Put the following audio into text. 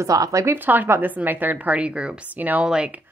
Off. Like, we've talked about this in my third party groups, you know, like.